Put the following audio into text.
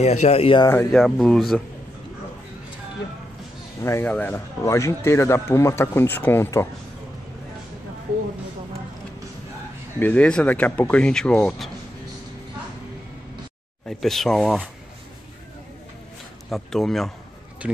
E a blusa. Aí, galera, loja inteira da Puma tá com desconto, ó. Beleza? Daqui a pouco a gente volta. Aí, pessoal, ó. Da Tommy, ó.